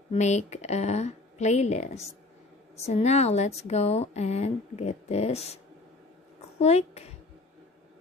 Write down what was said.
Make a playlist. So now let's go and get this. Click.